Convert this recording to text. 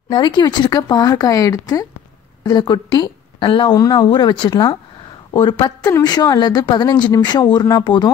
நறுக்கி வச்சுருக்க பாகற்காயை எடுத்து இதில் கொட்டி நல்லா ஒன்றா ஊற வச்சிடலாம். ஒரு 10 நிமிஷம் அல்லது 15 நிமிஷம் ஊறினா போதும்.